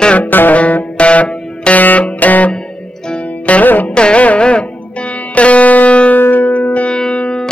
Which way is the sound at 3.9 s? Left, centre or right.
Left.